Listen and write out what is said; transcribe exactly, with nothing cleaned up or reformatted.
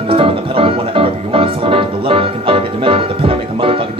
Step on the pedal, don't wanna ever you wanna accelerate to the level I can elevate the metal with the pen. I make a motherfucking.